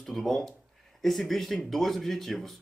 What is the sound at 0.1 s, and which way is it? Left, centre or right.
Speech, centre.